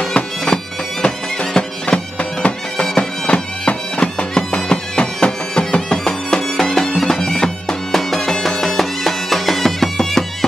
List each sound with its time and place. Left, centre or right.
1.0 s music: centre
2.1 s bagpipes: left; by 7.1 s centre
7.1 s music: centre